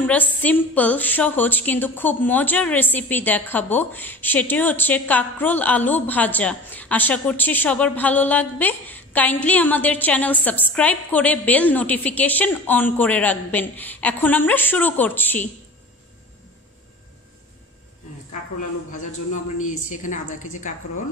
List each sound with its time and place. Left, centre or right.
0.0 s a woman's voice: centre
18.9 s a man's voice: left